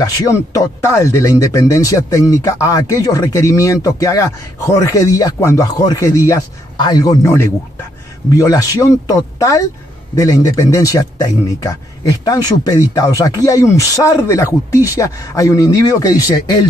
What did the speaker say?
Violación total de la independencia técnica a aquellos requerimientos que haga Jorge Díaz cuando a Jorge Díaz algo no le gusta. Violación total de la independencia técnica. Están supeditados. Aquí hay un zar de la justicia, hay un individuo que dice, el